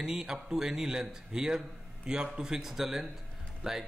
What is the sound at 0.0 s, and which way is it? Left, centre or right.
A man's voice, centre.